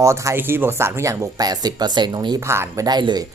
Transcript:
อไทยคีบวก3ทุกอย่างบวก 80%ตรงนี้ผ่านไปได้เลย